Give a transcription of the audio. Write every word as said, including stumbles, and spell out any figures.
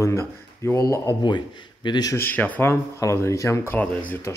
Devorlar обои. Bu yerda shu shkaf ham, холодильник ham qoladi, aziz yurtdoshlar.